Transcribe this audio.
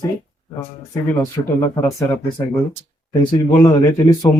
Civil हॉस्पिटलला Kharat sir आपले साहेब, त्यांच्याशी बोलणं झाले. त्यांनी सोमवार.